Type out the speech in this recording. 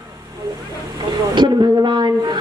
जन भगवान।